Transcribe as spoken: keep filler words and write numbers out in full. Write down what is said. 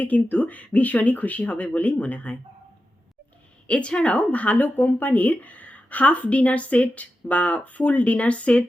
কিন্তু ভীষণই খুশি হবে বলেই মনে হয়। এছাড়াও ভালো কোম্পানির half dinner set বা ফুল ডিনার সেট।